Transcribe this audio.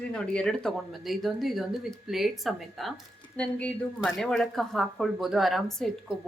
ನೋಡಿ, ಎರಡು ತೊಗೊಂಡು ಬಂದೆ, ಇದೊಂದು ಇದೊಂದು ವಿತ್ ಪ್ಲೇಟ್ ಸಮೇತ. ನನಗೆ ಇದು ಮನೆ ಒಳಕ್ಕೆ ಹಾಕೊಳ್ಬೋದು, ಆರಾಮ್ಸೆ ಇಟ್ಕೋಬೋದು.